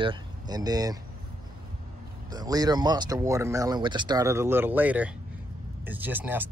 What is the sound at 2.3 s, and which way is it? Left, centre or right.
Speech, centre.